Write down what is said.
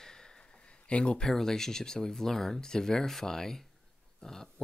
angle pair relationships that we've learned to verify.